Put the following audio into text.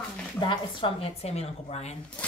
That is from Aunt Sammy and Uncle Brian.